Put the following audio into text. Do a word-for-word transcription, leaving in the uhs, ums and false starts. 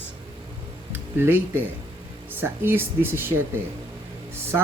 Leyte, sais disisiyete.